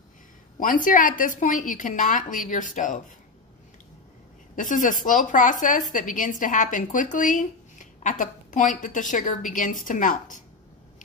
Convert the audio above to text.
Once you're at this point, you cannot leave your stove. This is a slow process that begins to happen quickly at the point that the sugar begins to melt.